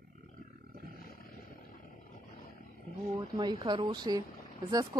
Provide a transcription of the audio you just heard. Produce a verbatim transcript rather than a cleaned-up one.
Вот, мои хорошие, за сколько.